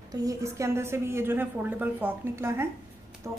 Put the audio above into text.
तो ये इसके अंदर से भी ये जो है फोल्डेबल फ्रॉक निकला है। तो